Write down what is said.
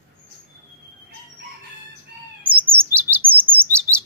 (no speech)